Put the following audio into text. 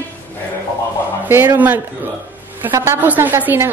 Pero kakatapos lang kasi ng